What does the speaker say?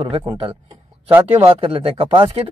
रुपये कुंटल। साथियों बात कर लेते हैं कपास की। तो